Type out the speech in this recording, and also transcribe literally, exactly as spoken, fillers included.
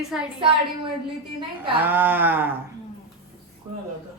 साडी. साडी मधली ती नाही का? हा. कोणाला होता?